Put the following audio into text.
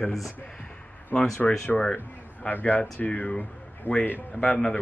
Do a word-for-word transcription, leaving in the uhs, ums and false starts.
Because, long story short, I've got to wait about another